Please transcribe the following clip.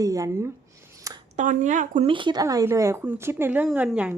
เหรียญ ตอนนี้คุณไม่คิดอะไรเลย คุณคิดในเรื่องเงินอย่าง